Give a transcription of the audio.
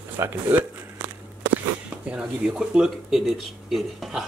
If I can do it. And I'll give you a quick look at its.